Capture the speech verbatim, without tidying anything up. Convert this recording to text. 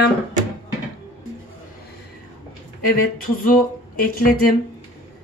Evet, tuzu ekledim.